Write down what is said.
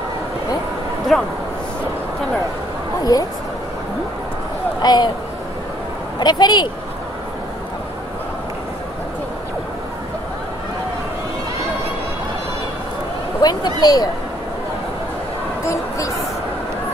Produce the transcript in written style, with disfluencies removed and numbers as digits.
Eh? Drone. Camera. Oh, yes. Referee. When the player doing this.